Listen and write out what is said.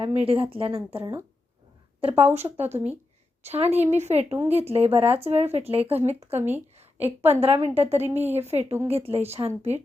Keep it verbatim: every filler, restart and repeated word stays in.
मीठ घातल्यानंतर ना. तर पाहू शकता तुम्ही, छान हे मी फेटून घेतलं आहे, बराच वेळ फेटलं आहे, कमीत कमी एक पंधरा मिनटं तरी मी हे फेटून घेतलं आहे छान पीठ.